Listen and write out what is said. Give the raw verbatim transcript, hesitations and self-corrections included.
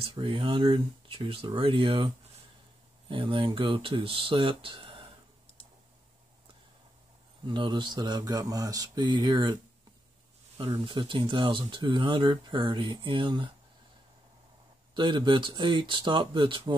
three hundred, choose the radio, and then go to set. Notice that I've got my speed here at one hundred fifteen thousand two hundred, parity in, data bits eight, stop bits one.